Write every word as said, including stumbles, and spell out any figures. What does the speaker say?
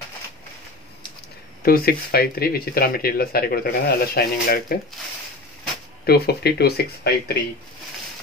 Two six five three Vichitra மெட்டீரியலில் sorry கொடுத்துருக்காங்க. நல்லா ஷைனிங்கில் இருக்குது. Two fifty, two six five three.